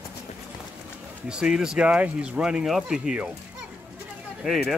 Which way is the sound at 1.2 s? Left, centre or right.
Centre.